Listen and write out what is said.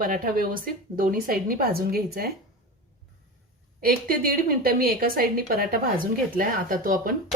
पराठा व्यवस्थित दोन्ही साईडनी भाजून घ्यायचा आहे. 1 ते 1.5 मिनिटं मी एका साईडनी पराठा भाजून घेतलाय. आता तो आपण